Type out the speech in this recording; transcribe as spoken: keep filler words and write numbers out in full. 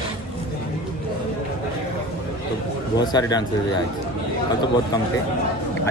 तो बहुत सारे डांसर्स हैं आज, कल तो बहुत कम थे।